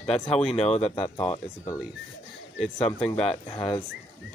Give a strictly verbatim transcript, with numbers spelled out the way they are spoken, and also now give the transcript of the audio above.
That's how we know that that thought is a belief. It's something that has